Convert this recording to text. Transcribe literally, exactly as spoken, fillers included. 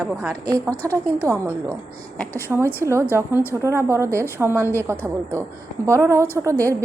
ব্যবহার, এই কথাটা কিন্তু অমূল্য। একটা সময় ছিল যখন ছোটরা বড়দের সম্মান দিয়ে কথা বলতো, বড়রাও ছোটদের।